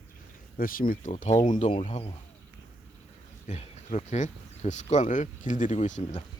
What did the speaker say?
열심히 또 더 운동을 하고, 예, 그렇게 그 습관을 길들이고 있습니다.